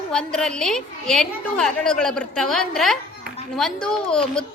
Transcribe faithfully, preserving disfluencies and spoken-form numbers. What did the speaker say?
ಒಂದರಲ್ಲಿ ಎಂಟು ಹರಳುಗಳು ಬರ್ತಾವ. ಅಂದ್ರ ಒಂದು ಮುತ್ತು.